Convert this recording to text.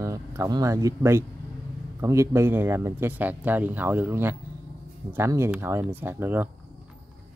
Cổng USB. Cổng USB này là mình sẽ sạc cho điện thoại được luôn nha. Mình cắm vô điện thoại là mình sạc được luôn.